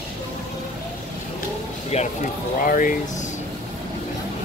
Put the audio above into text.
You got a few Ferraris.